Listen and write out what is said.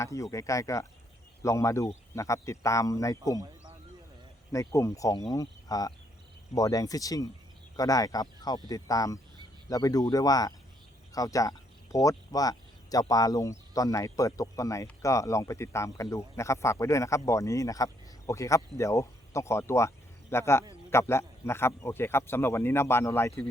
ที่อยู่ใกล้ๆก็ ลองมาดูนะครับ ติดตามในกลุ่มของ บ่อแดงฟิชชิ่งก็ได้ครับ เข้าไปติดตาม แล้วไปดูด้วยว่า เขาจะโพสต์ว่าจะเอาปลาลงตอนไหนเปิดตกตอนไหนก็ลองไปติดตามกันดูนะครับ ฝากไว้ด้วยนะครับบ่อนี้นะครับ โอเคครับ เดี๋ยวต้องขอตัวแล้วก็กลับแล้วนะครับ โอเคครับสำหรับวันนี้นะบานออนไลน์ทีวี